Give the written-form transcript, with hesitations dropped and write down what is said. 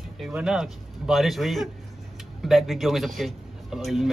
एक बार ना बारिश हुई, बैग भीग गए होंगे सबके। अब अगले दिन।